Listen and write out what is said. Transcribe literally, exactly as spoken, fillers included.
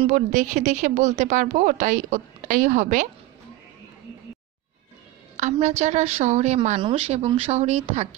Board দেখে দেখে বলতে পারবো, ওটাই ওটাই হবে। আমরা যারা শহরে মানুষ এবং শহরেই থাকি।